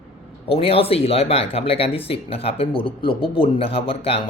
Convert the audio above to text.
องค์นี้เอา400 บาทครับรายการที่10นะครับเป็นหมู่หลวงปู่บุญนะครับ วัดกลาง